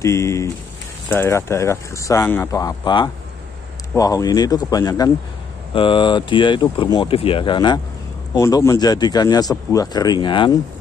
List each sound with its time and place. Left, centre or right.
0.0 s speech: centre